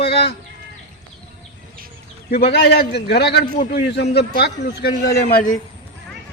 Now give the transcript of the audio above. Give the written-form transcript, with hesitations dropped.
बघा, ही बघा, या घराकडे पोटू ही समजा पाक लुचकानी झाली आहे माझी.